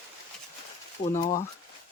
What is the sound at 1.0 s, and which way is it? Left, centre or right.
Speech, left.